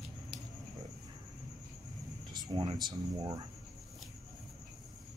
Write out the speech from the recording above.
But just wanted some more.